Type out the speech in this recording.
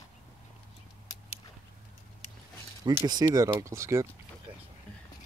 We can see that, Uncle Skip. Okay.